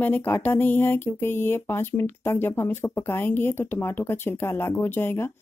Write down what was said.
मैंने काटा नहीं है क्योंकि ये 5 मिनट तक जब हम इसको पकाएंगे तो टमाटो का छिलका अलग हो जाएगा।